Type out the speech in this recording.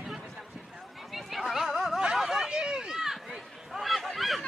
Va, va, va, va, va.